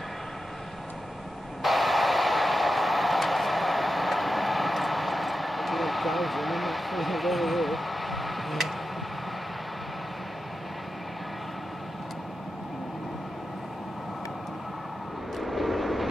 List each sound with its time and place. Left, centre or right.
1.6 s train: centre
15.4 s vehicle: centre